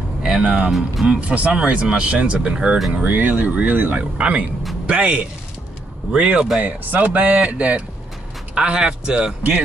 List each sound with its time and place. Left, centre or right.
0.4 s speech: right
0.7 s speech: centre
1.0 s speech: right
2.9 s speech: right
4.0 s a man's voice: centre
6.6 s speech: right; by 9.3 s centre